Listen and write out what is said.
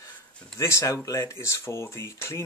This outlet is for the clean